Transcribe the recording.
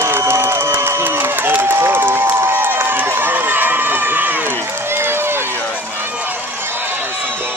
By number 22, David Carter. Number 12, Charles Johnson. 3-yard line. 1st and goal.